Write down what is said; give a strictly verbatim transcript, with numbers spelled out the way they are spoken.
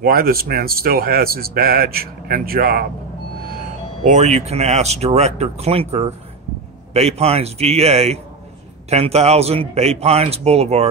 Why this man still has his badge and job. Or you can ask Director Klinker, Bay Pines V A, ten thousand Bay Pines Boulevard.